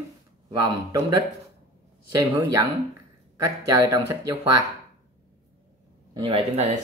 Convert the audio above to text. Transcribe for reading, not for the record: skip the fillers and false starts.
Vòng trúng đích. Xem hướng dẫn cách chơi trong sách giáo khoa. Như vậy chúng ta sẽ